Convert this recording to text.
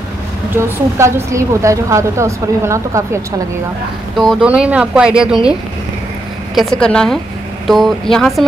जो सूट का जो स्लीव होता है, जो हाथ होता है, उस पर भी बनाओ तो काफ़ी अच्छा लगेगा। तो दोनों ही मैं आपको आइडिया दूंगी कैसे करना है। तो यहाँ से मैं